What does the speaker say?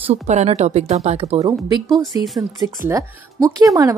சூப்பரான டாபிக் தான் பார்க்க போறோம். Bigg Boss season 6ல முக்கியமான.